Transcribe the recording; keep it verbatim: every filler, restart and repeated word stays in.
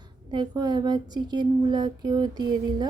দেখো এবার চিকেনগুলোকেও দিয়ে দিলাম।